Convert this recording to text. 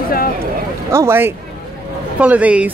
Oh wait, follow these.